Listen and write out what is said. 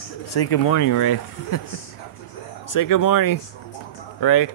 Say good morning, Ray. Say good morning, Ray.